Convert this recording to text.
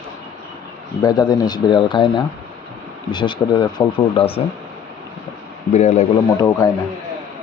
ভেজা জিনিস বিড়াল খায় না, বিশেষ করে ফল ফ্রুট আছে, বিড়াল এগুলো মোটেও খায় না।